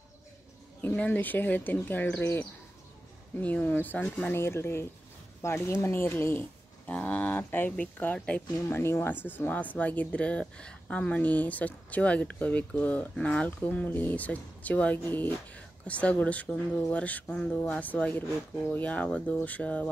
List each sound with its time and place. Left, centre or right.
0.7 s speech: left
8.6 s speech: left